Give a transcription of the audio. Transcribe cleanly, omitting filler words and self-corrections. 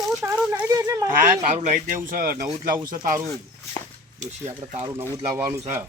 તારું લાવી દે એટલે. હા, તારું લઈ જ દેવું છે, નવું જ લાવવું છે તારું. ડોશી, આપણે તારું નવું જ લાવવાનું છે.